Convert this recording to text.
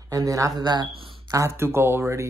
And then after that, I have to go already.